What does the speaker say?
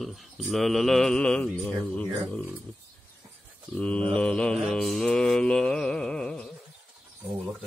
La la la la la. Careful here. La la la la la. Oh, look at